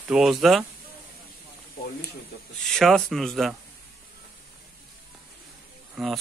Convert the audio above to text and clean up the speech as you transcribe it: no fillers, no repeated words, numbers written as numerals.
12 60 19.